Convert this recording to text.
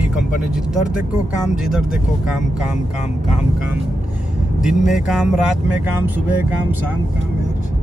Company, जिधर देखो काम, जिधर देखो काम, काम काम काम काम, दिन में काम, रात में काम, सुबह काम, शाम काम यार।